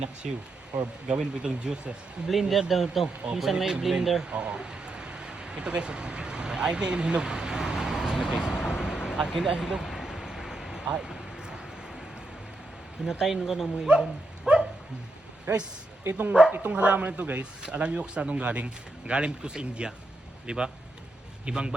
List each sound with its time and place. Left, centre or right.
0.2 s speech: centre
1.0 s speech: right
2.2 s speech: centre
4.3 s a sound: right; by 9.2 s centre
9.6 s speech: centre
9.8 s a sound: centre
13.1 s speech: centre
13.9 s speech: right
14.5 s dog: right
15.5 s speech: right
16.5 s speech: right
17.4 s speech: right